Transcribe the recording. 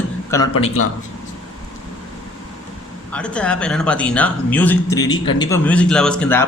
Convert பண்ணிக்கலாம். அடுத்த app என்னென்னு பார்த்தீங்கன்னா மியூசிக் 3D. கண்டிப்பாக மியூசிக் லவர்ஸ்க்கு இந்த ஆப்.